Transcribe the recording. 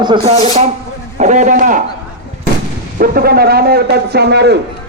సుస్వాగతం. అదేవిధంగా గుత్తికొండ రామయ్య స్వామి వారి.